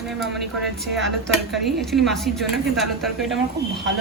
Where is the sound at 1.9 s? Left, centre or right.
Centre.